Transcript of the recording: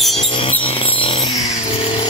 (no speech)